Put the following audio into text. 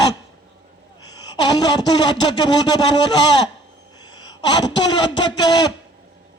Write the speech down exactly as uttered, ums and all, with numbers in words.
আমরা আব্দুল রাজ্জাককে বলতে পারবো না। আব্দুল রাজ্জাককে।